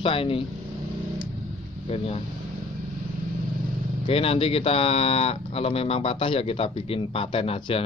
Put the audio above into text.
Ini akhirnya. Oke, nanti kita kalau memang patah ya kita bikin paten aja.